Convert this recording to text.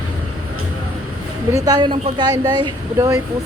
Bili tayo ng pagkain, day. Budoy, puso.